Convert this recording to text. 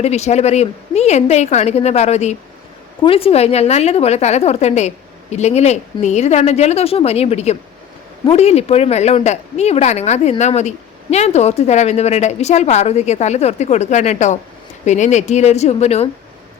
വിശാൽ പറയും, നീ എന്തായി കാണിക്കുന്ന പാർവതി? കുളിച്ചു കഴിഞ്ഞാൽ നല്ലതുപോലെ തല തോർത്തണ്ടേ? ഇല്ലെങ്കിലേ നീര് തന്നെ ജലദോഷവും പനിയും പിടിക്കും. മുടിയിൽ ഇപ്പോഴും വെള്ളമുണ്ട്, നീ ഇവിടെ അനങ്ങാതെ നിന്നാ മതി, ഞാൻ തോർത്തി തരാം എന്ന് പറഞ്ഞിട്ട് വിശാൽ പാർവതിക്ക് തല തോർത്തി കൊടുക്കുകയാണ് കേട്ടോ. പിന്നെ നെറ്റിയിലൊരു ചുംബനവും.